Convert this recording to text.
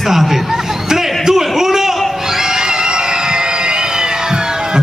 Estate. 3, 2, 1.